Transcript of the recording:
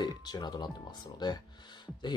いチューナーとなってますので、ぜひ。